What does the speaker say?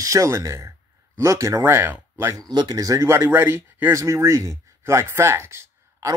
Chilling there, looking around, like looking, is anybody ready? Here's me reading. Like facts.